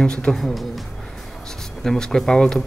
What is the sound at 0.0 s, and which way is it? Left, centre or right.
Speech, centre.